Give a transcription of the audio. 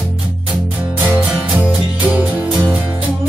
You.